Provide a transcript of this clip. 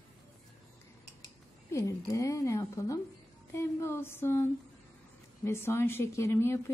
Bir de ne yapalım? Pembe olsun. Ve son şekerimi yapıyorum.